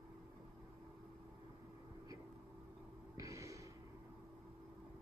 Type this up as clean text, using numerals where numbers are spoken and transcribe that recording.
(no speech)